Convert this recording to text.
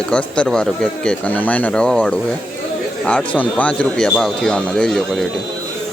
અસ્તરવાળું cake cake અને minor રવાવાળું છે. 805 રૂપિયા ભાવ થયો આનો, જોઈ લો ક્વોલિટી.